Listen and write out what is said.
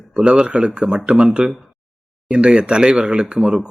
புலவர்களுக்கு மட்டுமன்று இன்றைய தலைவர்களுக்கும் ஒரு.